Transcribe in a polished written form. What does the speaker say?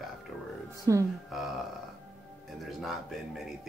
Afterwards. And there's not been many.